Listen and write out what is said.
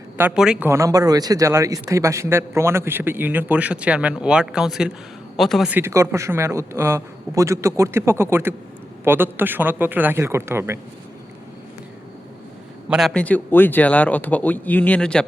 তারপরে ঘ নাম্বার রয়েছে, জেলার স্থায়ী বাসিন্দার প্রমাণক হিসেবে ইউনিয়ন পরিষদ chairman, ward council অথবা city corporation mayor উপযুক্ত কর্তৃপক্ষ কর্তৃক প্রদত্ত সনদপত্র দাখিল করতে হবে। মানে আপনি যে ওই জেলার অথবা ওই ইউনিয়নের যে।